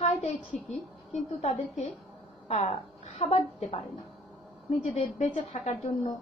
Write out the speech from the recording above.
দেয় ঠিকই, কিন্তু তাদেরকে খাবার দিতে পারে না। নিজেদের বেঁচে থাকার জন্য।